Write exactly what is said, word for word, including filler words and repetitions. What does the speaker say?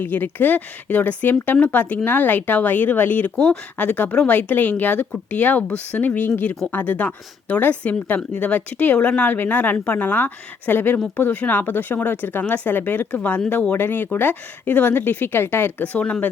இருக்குது. இதோட சிம்டம்னு பார்த்தீங்கன்னா லைட்டாக வயிறு வலி இருக்கும். அதுக்கப்புறம் வயிற்றுல எங்கேயாவது குட்டியாக புஸ்ஸுன்னு வீங்கியிருக்கும். அதுதான் இதோட சிம்டம். இதை வச்சுட்டு எவ்வளோ நாள் வேணால் ரன் பண்ணலாம். சில பேர் முப்பது வருஷம் நாற்பது வருஷம் கூட வச்சுருக்காங்க. சில பேருக்கு வந்த உடனே கூட இது வந்து டிஃபிகல்ட்டாக இருக்குது. ஸோ நம்ம.